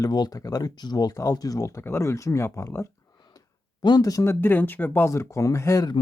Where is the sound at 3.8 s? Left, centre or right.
Left.